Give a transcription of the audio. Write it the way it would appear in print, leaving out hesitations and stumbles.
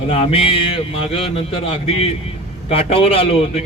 पण आम्ही मागं नंतर अगदी काटावर आलो होतो.